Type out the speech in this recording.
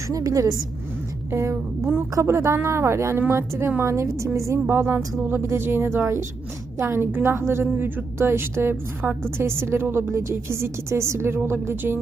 Düşünebiliriz. Bunu kabul edenler var. Yani maddi ve manevi temizliğin bağlantılı olabileceğine dair. Yani günahların vücutta işte farklı tesirleri olabileceği, fiziki tesirleri olabileceğini.